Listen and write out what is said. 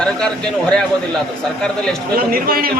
ಸರ್ಕಾರಕ್ಕೇನು ಹೊರೆ ಆಗೋದಿಲ್ಲ. ಅದು ಸರ್ಕಾರದಲ್ಲಿ ಎಷ್ಟು ಬೇಕು. ನಿರ್ವಹಣೆ.